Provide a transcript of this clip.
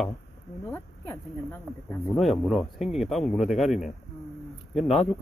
문어 같게 안 생겼나 근데. 문어야, 문어. 생긴 게 딱 문어 대가리네. 얘 놔줄까?